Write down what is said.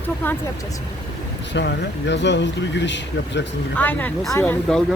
Toplantı yapacağız şimdi. Şahane. Yaza hızlı bir giriş yapacaksınız galiba. Aynen. Nasıl yani dalga?